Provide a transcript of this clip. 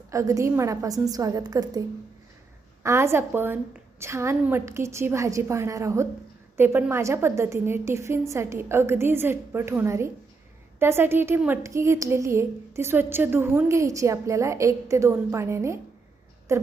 अगदी मनापासून स्वागत करते. आज आपण छान मटकीची भाजी पाहणार आहोत, ते पण माझ्या पद्धतीने टिफिनसाठी अगदी झटपट होणारी. त्यासाठी इथे मटकी घेतलेली आहे, ती स्वच्छ धुवून घ्यायची आपल्याला 1 ते 2 पाण्याने. तर.